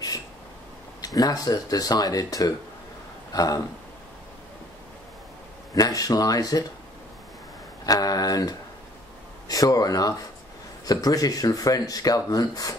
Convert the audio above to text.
Nasser decided to nationalise it, and sure enough, the British and French governments